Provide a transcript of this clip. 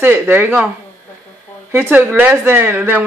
It. There you go. He took less than.